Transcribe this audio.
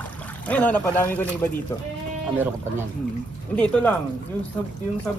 Ayun o, napadami ko na iba dito. Ah, meron ka pa niyan. Hindi, ito lang. Yung sub.